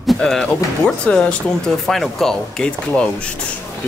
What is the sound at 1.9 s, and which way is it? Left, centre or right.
Speech, centre.